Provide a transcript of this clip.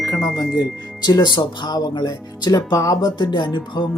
നിൽക്കണമെങ്കിൽ ചില സ്വഭാവങ്ങളെ, ചില പാപത്തിന്റെ അനുഭവങ്ങൾ.